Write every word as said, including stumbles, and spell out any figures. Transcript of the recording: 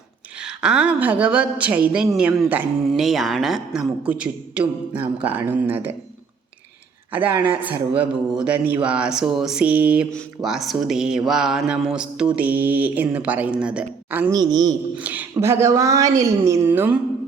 ആ ഭഗവത് ചൈതന്യം തന്നെയാണ് നമുക്ക് ചുറ്റും നാം കാണുന്നത്. അതാണ് സർവഭൂതനിവാസോസി വാസുദേവാ നമോസ്തുതേ എന്ന് പറയുന്നത്. അങ്ങനെ ഭഗവാനിൽ നിന്നും.